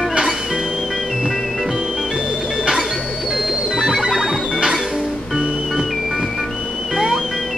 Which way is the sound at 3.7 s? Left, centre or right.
Centre.